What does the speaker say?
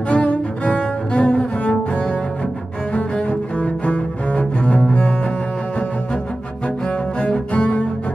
(no speech)